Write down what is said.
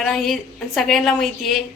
कारण हे सगळ्यांना माहिती आहे.